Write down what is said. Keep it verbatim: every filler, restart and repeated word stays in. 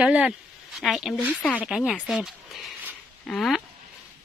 Trở lên. Đây em đứng xa cho cả nhà xem. Đó.